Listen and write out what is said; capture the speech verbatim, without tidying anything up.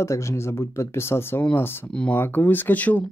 Также не забудь подписаться. У нас маг выскочил.